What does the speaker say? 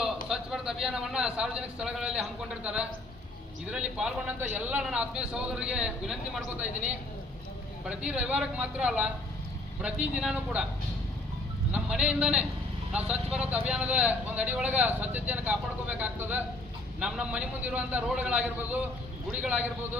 ಸ್ವಚ್ಛ ಭಾರತ್ ಅಭಿಯಾನವನ್ನ ಸಾರ್ವಜನಿಕ ಸ್ಥಳಗಳಲ್ಲಿ ಹಮ್ಮಿಕೊಂಡಿರ್ತಾರೆ. ಇದರಲ್ಲಿ ಪಾಲ್ಗೊಂಡಂತ ಎಲ್ಲ ನನ್ನ ಆತ್ಮೀಯ ಸಹೋದರರಿಗೆ ವಿನಂತಿ ಮಾಡ್ಕೋತಾ ಇದ್ದೀನಿ, ಪ್ರತಿ ರವಿವಾರಕ್ಕೆ ಮಾತ್ರ ಅಲ್ಲ, ಪ್ರತಿ ದಿನಾನೂ ಕೂಡ ನಮ್ಮ ಮನೆಯಿಂದಾನೇ ನಾವು ಸ್ವಚ್ಛ ಭಾರತ್ ಅಭಿಯಾನದ ಒಂದು ಅಡಿ ಒಳಗೆ ಸ್ವಚ್ಛತೆಯನ್ನು ಕಾಪಾಡ್ಕೋಬೇಕಾಗ್ತದೆ. ನಮ್ಮ ನಮ್ಮ ಮನೆ ಮುಂದಿರುವಂಥ ರೋಡ್ಗಳಾಗಿರ್ಬೋದು, ಗುಡಿಗಳಾಗಿರ್ಬೋದು.